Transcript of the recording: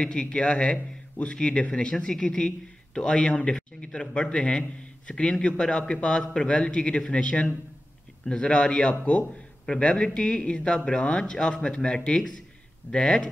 क्या है उसकी डेफिनेशन सीखी थी। तो आइए हम डेफिनेशन की तरफ बढ़ते हैं। स्क्रीन के ऊपर आपके पास प्रोबेबिलिटी की डेफिनेशन नज़र आ रही है आपको। Probability is the branch of mathematics that